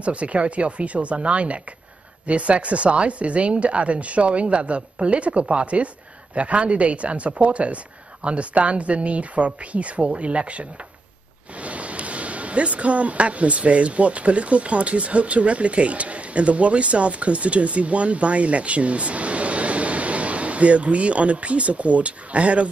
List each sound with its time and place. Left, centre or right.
0.0 s speech: right